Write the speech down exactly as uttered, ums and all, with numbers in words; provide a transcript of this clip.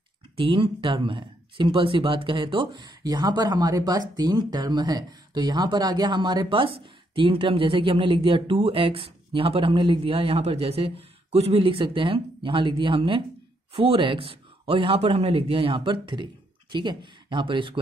तीन टर्म है। सिंपल सी बात कहे तो यहाँ पर हमारे पास तीन टर्म है, तो यहाँ पर आ गया हमारे पास तीन टर्म। जैसे कि हमने लिख दिया टू एक्स, यहाँ पर हमने लिख दिया, यहाँ पर जैसे कुछ भी लिख सकते हैं, यहाँ लिख दिया हमने फोर एक्स और यहाँ पर हमने लिख दिया यहाँ पर थ्री, ठीक है, यहाँ पर स्क्वायर।